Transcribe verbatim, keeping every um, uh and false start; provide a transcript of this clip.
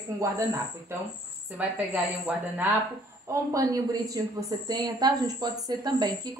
Com guardanapo. Então, você vai pegar aí um guardanapo ou um paninho bonitinho que você tenha, tá, gente? Pode ser também, que